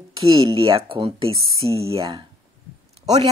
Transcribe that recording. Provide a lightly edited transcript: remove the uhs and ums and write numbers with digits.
Que lhe acontecia. Olha.